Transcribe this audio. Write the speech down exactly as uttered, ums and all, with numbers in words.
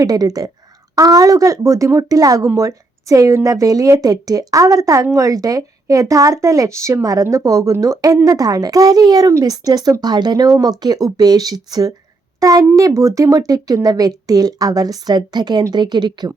വിടരുത്. ആളുകൾ ബുദ്ധിമുട്ടിലാകുമ്പോൾ ചെയ്യുന്ന വലിയ തെറ്റ് അവർ തങ്ങളുടെ യഥാർത്ഥ ലക്ഷ്യം മറന്നുപോകുന്നു എന്നതാണ്. കരിയറും ബിസിനസ്സും പഠനവുമൊക്കെ ഉപേക്ഷിച്ച് തന്നെ ബുദ്ധിമുട്ടിക്കുന്ന വ്യക്തിയിൽ അവർ ശ്രദ്ധ കേന്ദ്രീകരിക്കും.